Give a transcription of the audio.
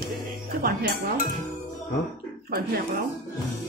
Cái còn hẹp lắm. Hả? Còn hẹp lắm.